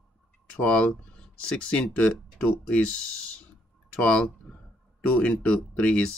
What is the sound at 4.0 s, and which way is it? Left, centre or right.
Speech, centre.